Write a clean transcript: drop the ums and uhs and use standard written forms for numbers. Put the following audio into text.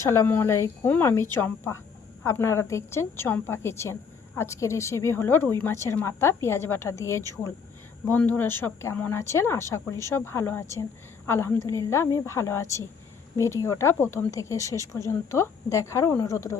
আসসালামু আলাইকুম, আমি চম্পা। আপনারা দেখছেন চম্পা কিচেন। আজকের রেসিপি হলো রুই মাছের মাথা পেঁয়াজ বাটা দিয়ে ঝোল। বন্ধুরা সব কেমন আছেন? আশা করি সব ভালো আছেন। আলহামদুলিল্লাহ, আমি ভালো আছি। ভিডিওটা প্রথম থেকে শেষ পর্যন্ত দেখার অনুরোধ রইল।